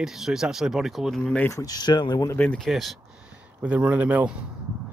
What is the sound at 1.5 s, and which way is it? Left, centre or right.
Speech, left.